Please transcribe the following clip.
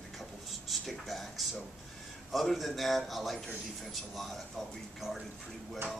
A couple of stick backs. So other than that, I liked our defense a lot. I thought we guarded pretty well.